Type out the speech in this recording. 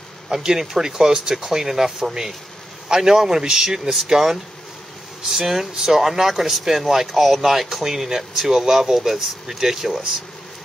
I'm getting pretty close to clean enough for me. I know I'm going to be shooting this gun soon, so I'm not going to spend like all night cleaning it to a level that's ridiculous.